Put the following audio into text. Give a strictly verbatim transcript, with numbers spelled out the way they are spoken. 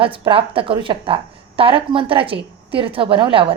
प्राप्त करू शकता तारक मंत्राचे तीर्थ बनवल्यावर.